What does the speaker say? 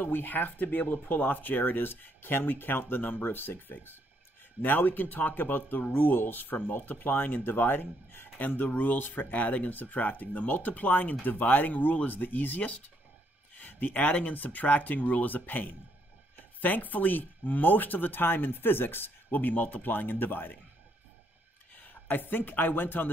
We have to be able to pull off, Jared, is can we count the number of sigfigs? Now we can talk about the rules for multiplying and dividing and the rules for adding and subtracting. The multiplying and dividing rule is the easiest. The adding and subtracting rule is a pain. Thankfully, most of the time in physics, we'll be multiplying and dividing. I think I went on the